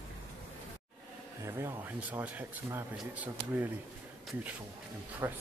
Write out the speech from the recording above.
Here we are inside Hexham Abbey. It's a really beautiful, impressive.